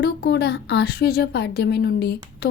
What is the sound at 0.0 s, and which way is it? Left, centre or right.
A woman's voice, left.